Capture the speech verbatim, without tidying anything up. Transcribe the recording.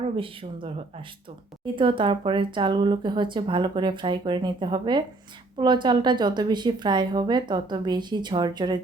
আরও বেশি সুন্দর আসতো। এই তো তারপরে চালগুলোকে হচ্ছে ভালো করে ফ্রাই করে নিতে হবে। পোলাও চালটা যত বেশি ফ্রাই হবে তত বেশি ঝরঝরে।